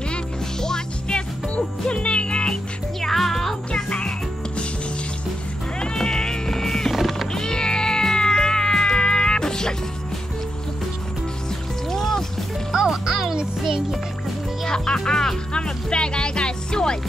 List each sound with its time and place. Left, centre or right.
0.6 s music: left
1.5 s music: left
3.0 s music: centre
5.9 s music: left
6.9 s music: centre
7.3 s cat: left
11.9 s music: centre
12.7 s music: centre
15.0 s music: centre
15.5 s music: left